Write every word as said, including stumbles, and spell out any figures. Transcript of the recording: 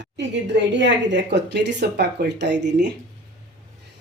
ಈಗ ಇದು ರೆಡಿ ಆಗಿದೆ. ಕೊತ್ತಂಬರಿ ಸೊಪ್ಪು ಹಾಕ್ಕೊಳ್ತಾ ಇದ್ದೀನಿ.